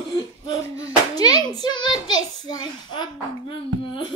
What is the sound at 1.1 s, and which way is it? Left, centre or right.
Hands, centre.